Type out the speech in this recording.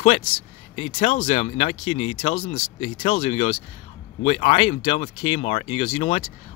Quits. And he tells them, not kidding, he tells him this, he tells him, he goes, I am done with Kmart. And he goes, you know what?